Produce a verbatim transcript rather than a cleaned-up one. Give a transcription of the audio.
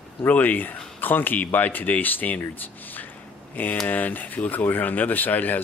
Really clunky by today's standards. And if you look over here on the other side, it has